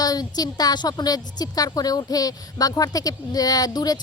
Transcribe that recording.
চিন্তা স্বপ্নে চিৎকার করে ওঠে বা ঘর থেকে দূরে।